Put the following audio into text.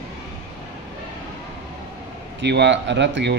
किंवा रथ घेऊ.